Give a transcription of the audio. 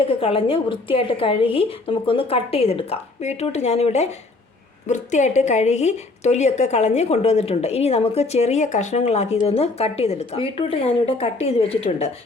ഒക്കെ കളഞ്ഞ് വൃത്തിയായിട്ട് കഴുകി നമുക്കൊന്ന് കട്ട് ചെയ്തെടുക്കാം. ബീട്രൂട്ട് ഞാനിവിടെ വൃത്തിയായിട്ട് കഴുകി തൊലിയൊക്കെ കളഞ്ഞ് കൊണ്ടുവന്നിട്ടുണ്ട്. ഇനി നമുക്ക് ചെറിയ കഷ്ണങ്ങളാക്കി ഇതൊന്ന് കട്ട് ചെയ്തെടുക്കാം. ബീട്രൂട്ട് ഞാനിവിടെ കട്ട് ചെയ്ത് വെച്ചിട്ടുണ്ട്.